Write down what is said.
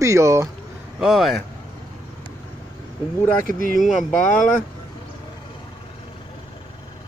Pior. Olha. O buraco de uma bala.